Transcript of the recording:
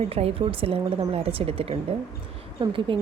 Dry fruits എല്ലാം കൂടെ നമ്മൾ അരച്ചെടുത്തിട്ടുണ്ട്. നമുക്കിപ്പോൾ.